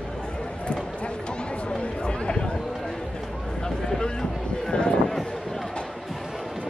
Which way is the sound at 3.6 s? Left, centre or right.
Left.